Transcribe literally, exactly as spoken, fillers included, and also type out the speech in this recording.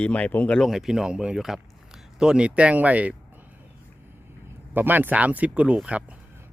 ปีใหม่ผมก็ลงให้พี่น้องเบิ่งอยู่ครับ ต้นนี้แต่งไว้ ประมาณ สามสิบกว่าลูกครับ